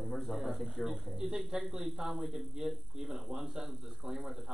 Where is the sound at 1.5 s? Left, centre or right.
Right.